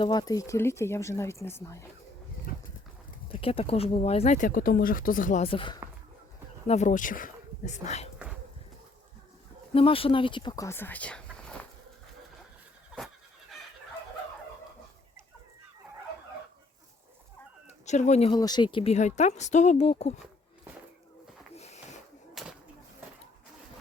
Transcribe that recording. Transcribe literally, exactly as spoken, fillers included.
Давати які ліки, я вже навіть не знаю. Таке також буває. Знаєте, як ото може хто зглазив, наврочив, не знаю. Нема що навіть і показувати. Червоні голошейки бігають там, з того боку.